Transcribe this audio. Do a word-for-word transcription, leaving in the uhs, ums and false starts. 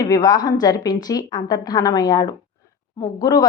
వివాహం జరిపించి అంతర్ధానమయ్యాడు. ముగ్గురు.